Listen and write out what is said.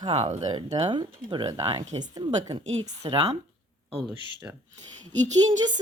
Kaldırdım. Buradan kestim. Bakın ilk sıram oluştu. İkinci